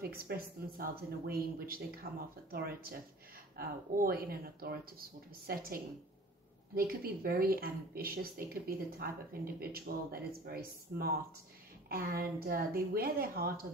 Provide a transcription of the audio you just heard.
Express themselves in a way in which they come off authoritative or in an authoritative sort of setting. They could be very ambitious. They could be the type of individual that is very smart, and they wear their heart on